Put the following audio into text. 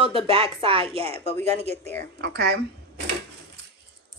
The back side yet, but we're gonna get there, okay?